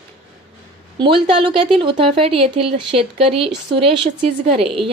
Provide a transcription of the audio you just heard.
मूल तालुक्यातील उथळपेठ येथील शेतकरी सुरेश चिचघरे.